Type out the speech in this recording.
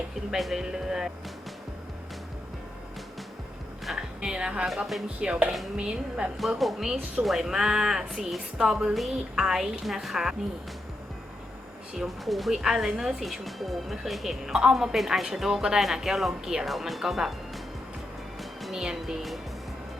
ขึ้นไปเรื่อยๆ อ่ะนี่นะคะก็เป็นเขียวมิ้นท์มิ้นท์แบบเบอร์ 6 นี่สวยมาก สี Strawberry Ice นะคะ นี่ สีชมพูเฮ้ยอายไลเนอร์สีชมพูไม่เคยเห็นเนาะเอามาเป็นอายแชโดว์ก็ได้นะ แก้วลองเกลี่ยแล้วมันก็แบบ เนียนดี